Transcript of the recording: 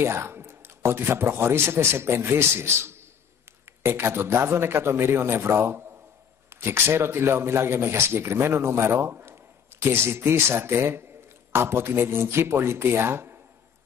Ότι θα προχωρήσετε σε επενδύσεις εκατοντάδων εκατομμυρίων ευρώ, και ξέρω τι λέω, μιλάω για συγκεκριμένο νούμερο, και ζητήσατε από την ελληνική πολιτεία.